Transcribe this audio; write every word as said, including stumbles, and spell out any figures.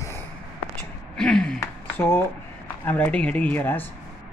So I am writing heading here as.